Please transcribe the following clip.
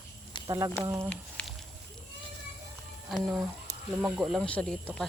Talagang ano, lumago lang siya dito.